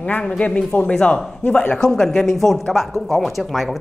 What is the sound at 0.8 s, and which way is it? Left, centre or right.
A woman's voice, left.